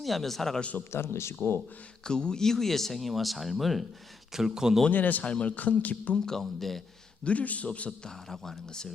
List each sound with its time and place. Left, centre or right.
0.0 s speech: centre
0.6 s a man's voice: left
0.9 s speech: left
2.0 s speech: centre
4.9 s speech: left
6.1 s speech: centre
7.3 s a man's voice: left
8.3 s speech: centre